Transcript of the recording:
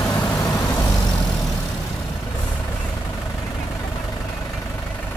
(no speech)